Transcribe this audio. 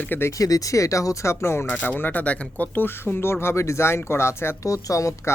দেখিয়ে দিচ্ছি, এটা হচ্ছে আপনার ওড়নাটা। ওড়নাটা দেখেন কত সুন্দরভাবে ডিজাইন করা আছে, এত চমৎকার।